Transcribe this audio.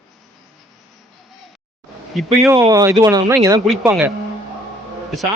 இப்பயும் இது பண்ணணும்னா இங்கே தான் குளிப்பாங்க.